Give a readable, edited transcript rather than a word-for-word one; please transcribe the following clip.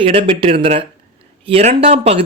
இடம்பெற்றிருந்தன. இரண்டாம் பகுதி.